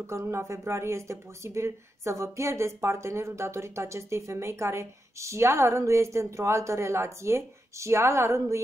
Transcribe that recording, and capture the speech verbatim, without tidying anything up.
Că în luna februarie este posibil să vă pierdeți partenerul datorită acestei femei care și ea la rândul este într-o altă relație și ea la rândul.